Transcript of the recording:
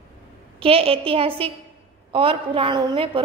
के ऐतिहासिक और पुराणों में।